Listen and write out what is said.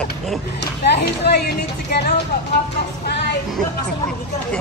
That is why you need to get up at 5:30.